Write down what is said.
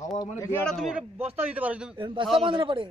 এখানে একটা তুমি একটা বস্তা দিতে পারো যদি। बस्ता बांधना पड़ेगा।